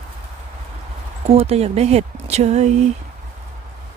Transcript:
กลัวแต่อยากได้เห็ดเฉย